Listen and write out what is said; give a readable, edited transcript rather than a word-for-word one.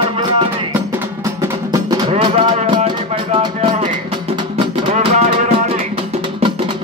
ईरानी, रेजा ईरानी मैदान में है। रेजा ईरानी।